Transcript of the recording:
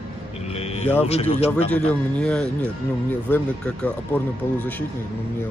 Или Я выделил, мне, нет, ну, мне Вендек как опорный полузащитник, ну, мне